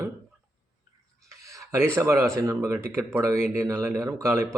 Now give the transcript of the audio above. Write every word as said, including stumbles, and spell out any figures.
ரிஷபராசி நண்பர்கள் டிக்கெட் போட வேண்டிய நல்ல நேரம் காலை.